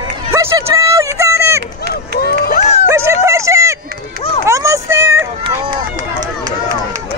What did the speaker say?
Push it, Drew! You got it! Push it, push it! Almost there!